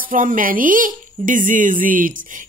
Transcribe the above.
From many diseases.